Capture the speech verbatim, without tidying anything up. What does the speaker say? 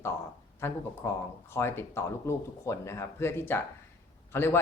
ต่อท่านผู้ปกครอง คอยติดต่อลูกๆทุกคนนะครับ เพื่อที่จะ เขาเรียกว่า